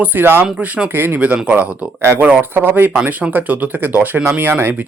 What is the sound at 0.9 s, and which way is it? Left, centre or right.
Speech, right.